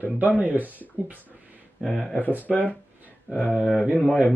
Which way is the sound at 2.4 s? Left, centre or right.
Left.